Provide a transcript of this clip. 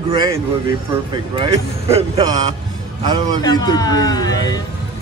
Grand would be perfect, right? Nah, I don't want to be too greedy, right?